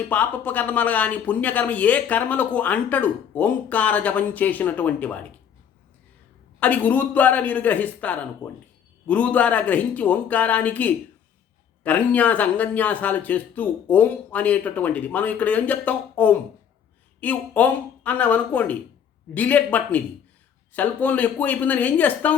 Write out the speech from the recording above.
పాపపు కర్మలు కానీ పుణ్యకర్మ ఏ కర్మలకు అంటడు ఓంకార జపం చేసినటువంటి వాడికి. అది గురువు ద్వారా మీరు గ్రహిస్తారనుకోండి. గురువు ద్వారా గ్రహించి ఓంకారానికి కరన్యాస అంగన్యాసాలు చేస్తూ ఓం అనేటటువంటిది మనం ఇక్కడ ఏం చెప్తాం? ఓం. ఈ ఓం అన్నాం అనుకోండి, డిలీట్ బటన్ ఇది. సెల్ ఫోన్లో ఎక్కువ అయిపోయిందని ఏం చేస్తాం?